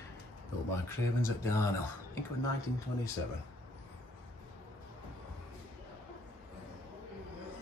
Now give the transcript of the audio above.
Built by Cravens at Darnall. I think it was 1927.